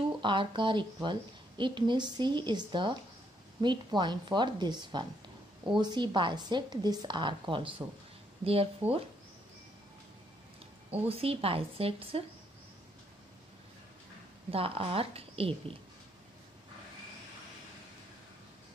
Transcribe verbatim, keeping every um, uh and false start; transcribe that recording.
Two arc are equal, it means C is the midpoint for this one. O C bisect this arc also. Therefore, O C bisects the arc A B.